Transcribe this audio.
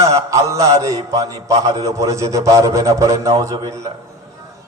আল্লাহর এই পানি পাহাড়ের উপরে যেতে পারবে না। পড়েন নাউজুবিল্লাহ।